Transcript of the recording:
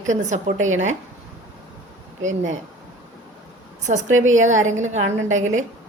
ഒന്ന് സപ്പോർട്ട് ചെയ്യണേ. പിന്നെ സബ്സ്ക്രൈബ് ചെയ്യാതെ ആരെങ്കിലും കാണുന്നുണ്ടെങ്കിൽ.